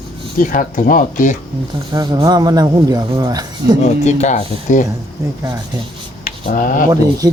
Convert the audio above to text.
ที่คักถึงเนาะติ ถ้าก็มานั่งคนเดียวเพิ่นว่า เออ ที่กล้าแท้ติ นี่กล้าแท้ บ่ได้คิด